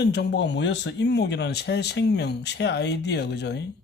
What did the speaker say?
정보가 모여서 인목이라는 새 생명, 새 아이디어, 그죠?